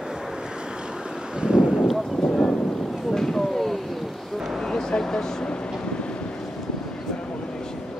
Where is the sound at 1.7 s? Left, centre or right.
Centre.